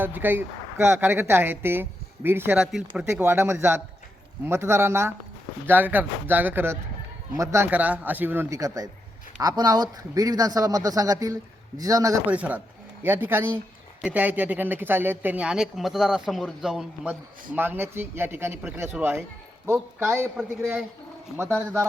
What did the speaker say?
जी काही कार्यकर्ते आहेत ते बीड शहरातील प्रत्येक वार्डामध्ये जात मतदारांना जागा करत मतदान करा अशी विनंती करतायत. आपण आहोत बीड विधानसभा मतदारसंघातील जिजाऊनगर परिसरात. या ठिकाणी ते आहेत, या ठिकाणी नक्की चालले आहेत. त्यांनी अनेक मतदारासमोर जाऊन मत मागण्याची या ठिकाणी प्रक्रिया सुरू आहे. भाऊ, काय प्रतिक्रिया आहे मतदाराच्या दारा?